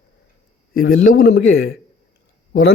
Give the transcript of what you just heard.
ಇವೆಲ್ಲವೂ ನಮಗೆ.